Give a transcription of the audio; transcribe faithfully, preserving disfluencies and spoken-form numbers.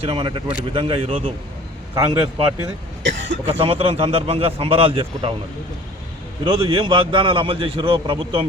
అనేటటువంటి విధంగా ఈరోజు కాంగ్రెస్ పార్టీ ఒక సంవత్సరం సందర్భంగా సంబరాలు చేసుకుంటా ఉన్నది. ఈరోజు ఏం వాగ్దానాలు అమలు చేసిరో ప్రభుత్వం.